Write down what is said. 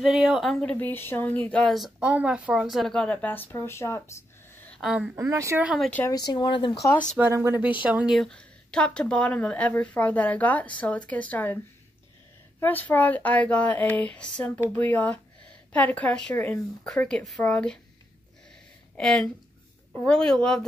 Video, I'm going to be showing you guys all my frogs that I got at Bass Pro Shops. I'm not sure how much every single one of them costs, but I'm going to be showing you top to bottom of every frog that I got, so let's get started. First frog, I got a simple Booyah Paddy Crasher and Cricket frog, and really love